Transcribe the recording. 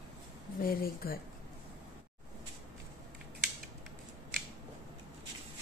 Very good.